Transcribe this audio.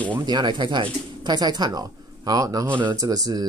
我们等一下来开开看哦。好，然后呢，这个是。